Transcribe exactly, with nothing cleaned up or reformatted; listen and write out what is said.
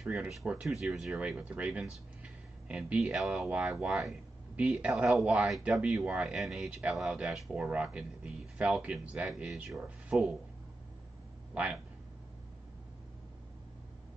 Three underscore two zero zero eight with the Ravens, and B L L Y Y B L L Y W Y N H L L dash four rocking the Falcons. That is your full lineup.